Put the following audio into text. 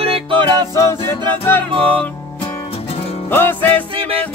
Corazón se transformó. No sé si me